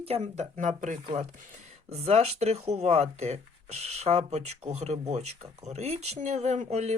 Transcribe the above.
Наприклад, заштрихувати шапочку грибочка коричневим олівцем.